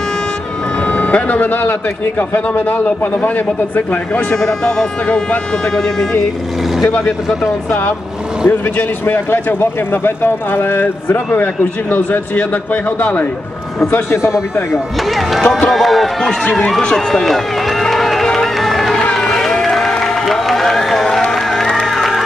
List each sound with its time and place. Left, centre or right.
0.8 s a man's voice: left
4.3 s speech: centre
5.0 s speech: left
6.8 s a man's voice: left
8.5 s a man's voice: left
14.1 s speech: left
15.0 s speech: centre
16.9 s run: centre
19.1 s a sound: centre
19.6 s music: centre